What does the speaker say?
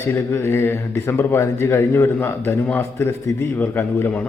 രാശിയിലേക്ക് December 15 കഴിഞ്ഞ് വരുന്ന ധനുമാസത്തിലെ സ്ഥിതി ഇവർക്ക് അനുകൂലമാണ്.